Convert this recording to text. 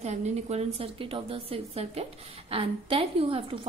Thevenin equivalent circuit of the circuit, and then you have to